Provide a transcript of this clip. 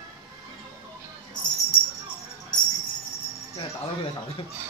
真係打到佢個頭。